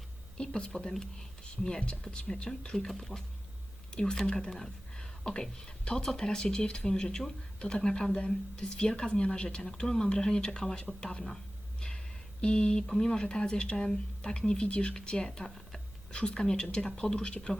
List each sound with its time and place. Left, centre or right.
0.3 s speech: centre
15.4 s a sound: centre
16.1 s speech: centre